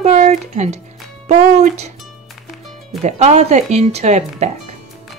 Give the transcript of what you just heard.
Cupboard and poured the other into a bag.